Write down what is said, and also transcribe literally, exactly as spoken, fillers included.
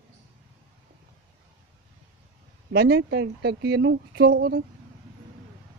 ដេញទៅទៅគៀននោះជោទៅ។